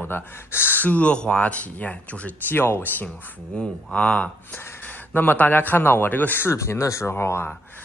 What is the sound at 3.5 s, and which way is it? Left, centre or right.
Speech, centre.